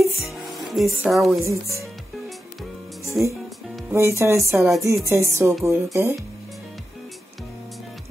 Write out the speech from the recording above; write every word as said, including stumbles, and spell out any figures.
This how is it? See, vegetarian salad. This tastes so good. Okay.